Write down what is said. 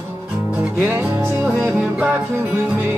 It ain't too heavy rocking with me.